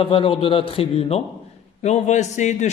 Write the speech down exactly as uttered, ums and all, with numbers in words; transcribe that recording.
La valeur de l'attribut nom et on va essayer de